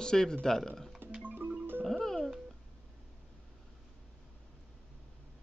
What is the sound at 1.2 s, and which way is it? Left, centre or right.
Music, right.